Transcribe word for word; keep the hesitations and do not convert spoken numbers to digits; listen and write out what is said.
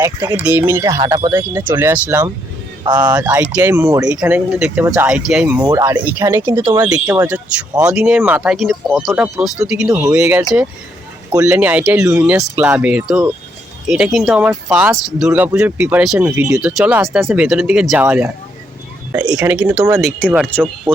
এক থেকে দেড় মিনিটে হাঁটা পথে কিন্তু চলে আসলাম আইটিআই মোড়। এখানে কিন্তু দেখতে পাচ্ছ আইটিআই মোড়। আর এখানে কিন্তু তোমরা দেখতে পাচ্ছ ছ দিনের মাথায় কিন্তু কতটা প্রস্তুতি কিন্তু হয়ে গেছে কল্যাণী আইটিআই লুমিনাস ক্লাবের। তো এটা কিন্তু আমার ফার্স্ট দুর্গাপুজোর প্রিপারেশন ভিডিও। তো চলো আস্তে আস্তে ভেতরের দিকে যাওয়া যাক। এখানে কিন্তু তোমরা দেখতে পাচ্ছ।